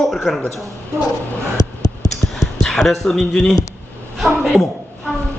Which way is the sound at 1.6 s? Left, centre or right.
Left.